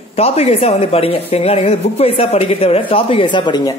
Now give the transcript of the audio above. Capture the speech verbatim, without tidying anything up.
Topic வைஸா வந்து படிங்க, ஓகேங்களா? நீங்க வந்து புக் வைஸா படிக்கிறத விட டாபிக் வைஸா படிங்க.